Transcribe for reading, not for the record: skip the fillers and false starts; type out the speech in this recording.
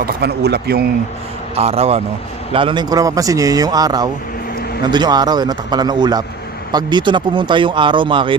Tatakpan ng ulap yung araw, ano. Lalo na yung kung napapansin niyo, yung araw, nandun yung araw eh, natakpan lang ng ulap. Pag dito na pumunta yung araw, mga.